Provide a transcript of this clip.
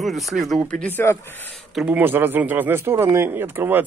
Слив ДУ-50, трубу можно развернуть в разные стороны и открывается.